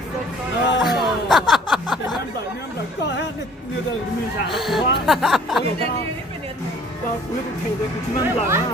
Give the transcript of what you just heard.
Ces nws nplawm koj, nws mus zam los kuv, kuv yog tus them ces kuv tsis nplawm.